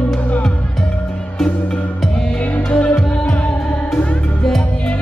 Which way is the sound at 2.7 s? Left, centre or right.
Left.